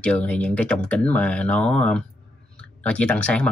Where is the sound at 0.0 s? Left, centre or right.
Centre.